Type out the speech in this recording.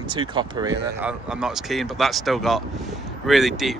Too coppery, and I'm not as keen, but that's still got really deep